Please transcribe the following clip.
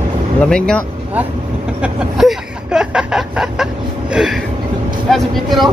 Lamig nga. Ha? Yan si Peter oh.